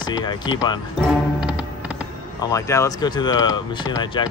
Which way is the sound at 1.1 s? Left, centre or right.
Centre.